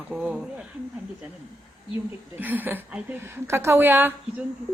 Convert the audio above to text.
하고. 한 관계자는 이용객들은 알뜰 카카오야. 기존.